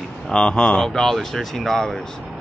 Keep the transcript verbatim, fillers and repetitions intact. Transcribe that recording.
Uh-huh. twelve dollars, thirteen dollars.